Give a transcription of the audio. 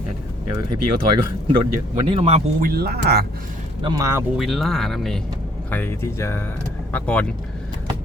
เดี๋ยวให้พี่เขาถอยก่อน รถเยอะ วันนี้เรามาพูลวิลล่า แล้วมาพูลวิลล่านะนี่ ใครที่จะพักผ่อน